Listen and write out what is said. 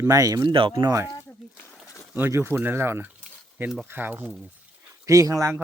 ไม้มันดอกน้อย เออ อยู่พุ่นนั่นแล้วนะ เห็นบ่ขาวหุ่ง พี่ข้างหลัง